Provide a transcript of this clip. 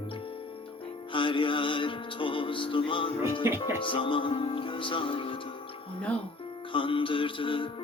Her yer toz dumandı, zaman göz ardı. Oh no. Kandırdı.